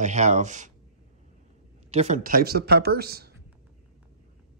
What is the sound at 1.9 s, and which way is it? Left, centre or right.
Speech, right.